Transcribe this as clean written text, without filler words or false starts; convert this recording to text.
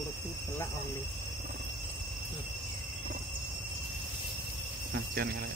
ប្រឡាក់អស់នេះ ជឿននេះ។